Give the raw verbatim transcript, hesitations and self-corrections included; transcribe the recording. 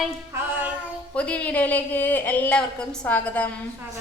Hi, പുതിയ വീഡിയോയിലേക്ക് എല്ലാവർക്കും സ്വാഗതം.